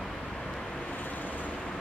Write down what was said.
(no speech)